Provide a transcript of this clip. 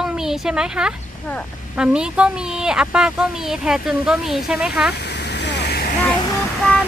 ต้องมีใช่ไหมคะ มัมมี่ก็มีอาป้าก็มีแทจุนก็มีใช่ไหมคะ ได้ที่ก็